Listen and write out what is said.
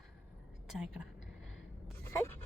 ചായക്കട.